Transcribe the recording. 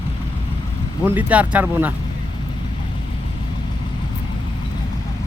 গন্ডিতে আর ছাড়বো না।